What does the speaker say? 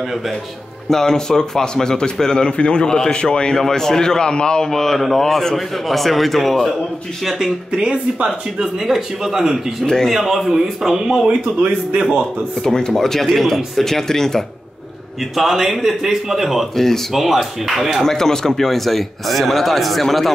Meu bet. Não, eu não sou eu que faço, mas eu tô esperando. Eu não fiz nenhum jogo da T-Show ainda, mas se ele jogar mal, mano, nossa, vai ser muito boa. O Tichinha tem 13 partidas negativas na Ranked. 169 wins pra 182 derrotas. Eu tô muito mal. Eu tinha 30. Eu tinha 30. E tá na MD3 com uma derrota. Isso. Vamos lá, Tichinha, pra ganhar. Como é que estão meus campeões aí? Essa semana tá.